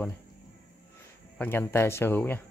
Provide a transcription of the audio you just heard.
Này. Phát nhanh T sở hữu nha.